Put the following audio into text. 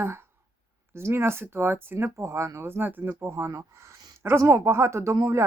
Зміна ситуації непогано, ви знаєте, непогано. Розмов багато, домовляються.